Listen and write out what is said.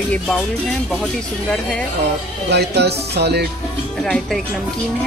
ये बाउल है, बहुत ही सुंदर है। और रायता, सैलेड, रायता एक नमकीन है।